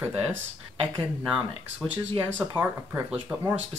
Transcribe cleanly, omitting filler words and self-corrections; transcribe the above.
For this, economics, which is, yes, a part of privilege, but more specifically,